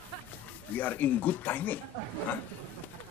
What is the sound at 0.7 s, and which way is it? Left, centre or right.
Speech, left.